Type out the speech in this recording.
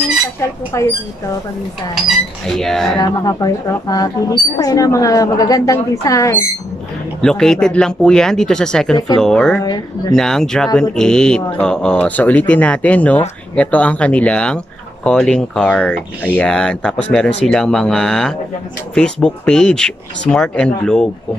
Pasyal po kayo dito paminsan. Ayan. Para makapili po kayo ng mga magagandang design. Located lang po yan dito sa second floor ng Dragon 8. Oo. So ulitin natin, no? Ito ang kanilang calling card. Ayan. Tapos meron silang mga Facebook page, Smart and Globe. Kung